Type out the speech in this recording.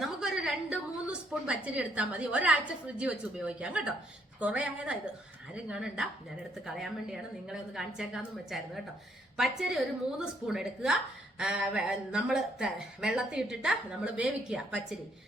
നമുക്കൊരു 2-3 സ്പൂൺ പച്ചരി എടുത്താൽ മതി. ഒരാഴ്ച ഫ്രിഡ്ജിൽ വെച്ച് ഉപയോഗിക്കാം കേട്ടോ. കുറെ ആയതാ ഇത്, ആരും കാണണ്ട, ഞാനെടുത്ത് കളയാൻ വേണ്ടിയാണ് നിങ്ങളെ ഒന്ന് കാണിച്ചേക്കാന്നും വെച്ചായിരുന്നു കേട്ടോ. പച്ചരി ഒരു 3 സ്പൂൺ എടുക്കുക. നമ്മൾ വെള്ളത്തിൽ ഇട്ടിട്ട് നമ്മൾ വേവിക്കുക പച്ചരി.